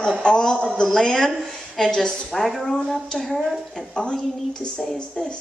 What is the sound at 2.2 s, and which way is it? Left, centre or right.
Speech, centre.